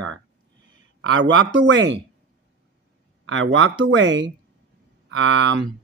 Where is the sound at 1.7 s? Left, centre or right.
Right.